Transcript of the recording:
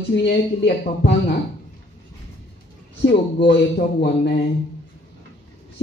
Cwinye ki lyet pa panga, ci ogoyo tok wonne.